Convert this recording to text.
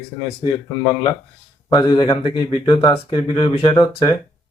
দেখছেন AC electron Bangla বা যে যেখান থেকে এই ভিডিও। তো আজকের ভিডিওর বিষয়টা হচ্ছে,